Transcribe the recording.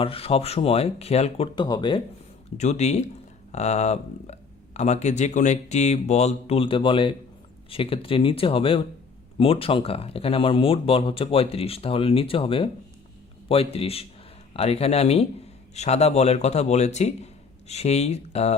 সব সময় খেয়াল করতে হবে, যদি আমাকে যে কোনো একটি বল তুলতে বলে, সেক্ষেত্রে নিচে হবে মোট সংখ্যা। এখানে আমার মোট বল হচ্ছে 35, তাহলে নিচে হবে 35। আর এখানে আমি সাদা বলের কথা বলেছি, সেই